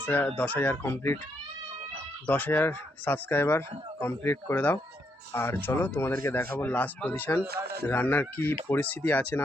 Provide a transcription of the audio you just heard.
10,000 complete, 10,000 subscriber complete করে দাও। আর চলো তোমাদেরকে দেখাবো লাস্ট পজিশান, রান্নার কি পরিস্থিতি আছে না।